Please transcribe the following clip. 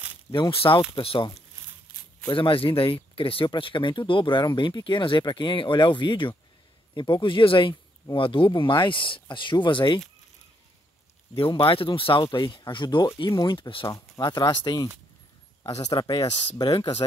Deu um salto, pessoal. Coisa mais linda aí. Cresceu praticamente o dobro. Eram bem pequenas aí. Para quem olhar o vídeo, tem poucos dias aí. Um adubo mais as chuvas aí. Deu um baita de um salto aí. Ajudou e muito, pessoal. Lá atrás tem as astrapeias brancas.